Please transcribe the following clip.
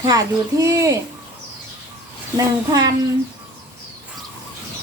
ค่ะอยู่ที่ 1,000